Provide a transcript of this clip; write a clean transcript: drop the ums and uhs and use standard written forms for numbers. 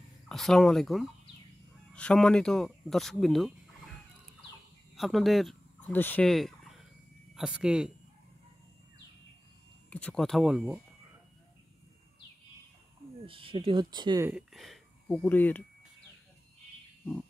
আসসালামু আলাইকুম সম্মানিত দর্শকবিন্দু, আপনাদের উদ্দেশ্যে আজকে কিছু কথা বলবো। সেটি হচ্ছে পুকুরের।